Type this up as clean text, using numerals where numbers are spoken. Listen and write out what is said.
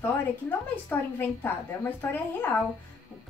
História que não é uma história inventada, é uma história real.